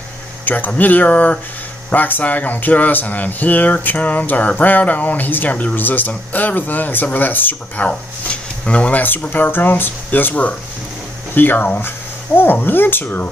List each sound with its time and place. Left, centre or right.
0.7 s speech: left